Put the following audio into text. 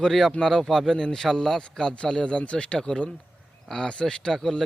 করি আপনারাও পাবেন ইনশাল্লাহ। কাজ চালিয়ে যান, চেষ্টা করুন। চেষ্টা করলে।